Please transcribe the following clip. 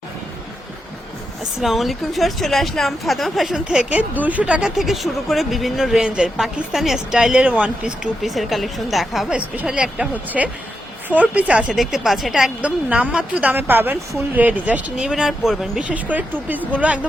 আসসালামু আলাইকুম স্যার, চলে আসলাম ফাতেমা ফ্যাশন থেকে। 200 টাকা থেকে শুরু করে বিভিন্ন রেঞ্জের পাকিস্তানি স্টাইলের one piece, two পিসের কালেকশন দেখাবো। স্পেশালি একটা হচ্ছে ফোর পিস আছে, দেখতে পাচ্ছেন, এটা একদম নামমাত্র দামে পাবেন, full ready, just নেবেন আর পরবেন। বিশেষ করে টু পিসগুলো একদম।